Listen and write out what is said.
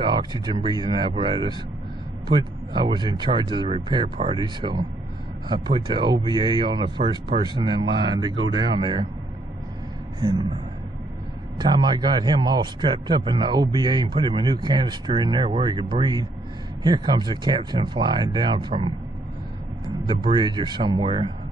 Oxygen breathing apparatus. I was in charge of the repair party, so I put the OBA on the first person in line to go down there. And time I got him all strapped up in the OBA and put him a new canister in there where he could breathe, here comes the captain flying down from the bridge or somewhere.